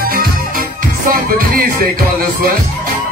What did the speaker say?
Song for Denise, they call this one.